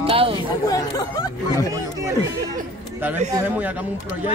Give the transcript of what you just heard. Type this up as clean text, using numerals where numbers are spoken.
Tal vez empujemos y hagamos un proyecto.